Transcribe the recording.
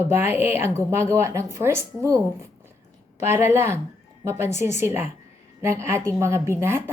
Babae ang gumagawa ng first move para lang mapansin sila ng ating mga binata.